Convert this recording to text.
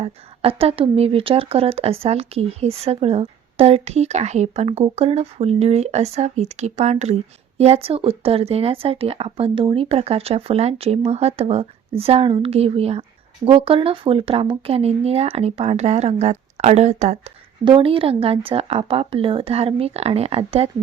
आता तुम्ही विचार करत असाल की हे सगळं तर ठीक आहे, पण गोकर्ण फूल निळी असावीत की पांढरी? याचं उत्तर देण्यासाठी आपण दोन्ही प्रकारच्या फुलांचे महत्त्व जाणून घेऊया. गोकर्ण फूल प्रामुख्याने निळ्या आणि पांढऱ्या रंगात आढळतात. दोन्ही रंगांचं आपापलं धार्मिक आणि आध्यात्मिक.